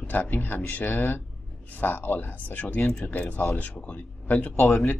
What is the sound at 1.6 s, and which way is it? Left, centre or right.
Speech, left.